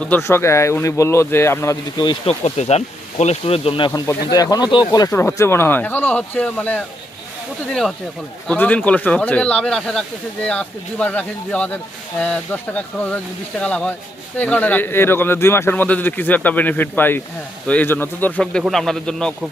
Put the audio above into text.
তো দর্শক, উনি বললো যে আপনারা যদি কেউ স্টক করতে চান কোলেস্টোরের জন্য, এখন পর্যন্ত এখনো তো কোলেস্টোর হচ্ছে মনে হয়। এখনো হচ্ছে, মানে প্রতিদিনই হচ্ছে এখন। প্রতিদিন কোলেস্টোর হচ্ছে। অনেকে লাভের আশা রাখতেছে যে আজকে 2 মাস রাখে যদি আমাদের 10 টাকা খরচ হয়, যদি 20 টাকা লাভ হয়, তো এই কারণে রাখতেছে। এইরকম যে 2 মাসের মধ্যে যদি কিছু একটা বেনিফিট পাই, তো এই জন্য। তো দর্শক দেখুন, আপনাদের জন্য খুব।